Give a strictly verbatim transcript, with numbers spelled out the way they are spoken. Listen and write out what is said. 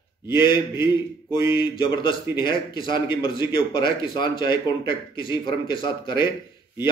ये भी कोई ज़बरदस्ती नहीं है, किसान की मर्जी के ऊपर है। किसान चाहे कॉन्ट्रैक्ट किसी फर्म के साथ करे। या।